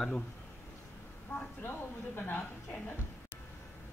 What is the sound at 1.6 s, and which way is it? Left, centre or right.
Speech, left.